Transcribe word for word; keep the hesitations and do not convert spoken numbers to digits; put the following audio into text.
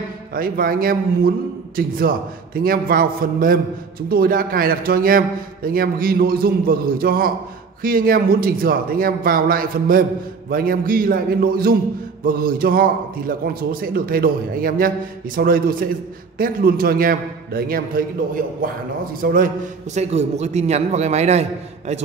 Đấy, và anh em muốn chỉnh sửa thì anh em vào phần mềm chúng tôi đã cài đặt cho anh em, thì anh em ghi nội dung và gửi cho họ. Khi anh em muốn chỉnh sửa thì anh em vào lại phần mềm và anh em ghi lại cái nội dung và gửi cho họ thì là con số sẽ được thay đổi anh em nhé. Thì sau đây tôi sẽ test luôn cho anh em để anh em thấy cái độ hiệu quả nó. Thì sau đây tôi sẽ gửi một cái tin nhắn vào cái máy này. Đấy,